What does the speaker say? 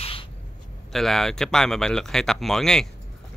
Đây là cái bài mà bạn Lực hay tập mỗi ngày.